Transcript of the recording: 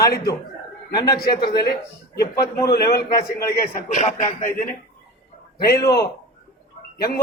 ನಾಳಿದ್ದು ನನ್ನ ಕ್ಷೇತ್ರದಲ್ಲಿ 23 ಲೆವೆಲ್ ಕ್ರಾಸಿಂಗ್ಗಳಿಗೆ ಶಂಕುಸ್ಥಾಪನೆ ಆಗ್ತಾ ಇದ್ದೀನಿ. ರೈಲು ಹೆಂಗ್.